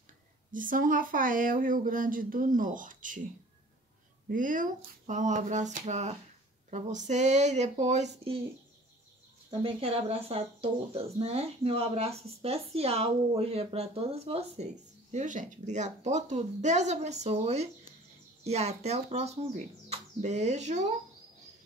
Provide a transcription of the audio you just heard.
De São Rafael, Rio Grande do Norte. Viu? Um abraço pra você e depois, e também quero abraçar todas, né? Meu abraço especial hoje é para todas vocês, viu, gente? Obrigado por tudo. Deus abençoe e até o próximo vídeo. Beijo!